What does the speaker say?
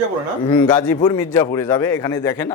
গাজীপুর মির্জাপুরে যাবে। এখানে দেখেন।